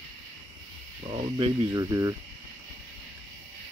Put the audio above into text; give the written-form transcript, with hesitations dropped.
All the babies are here.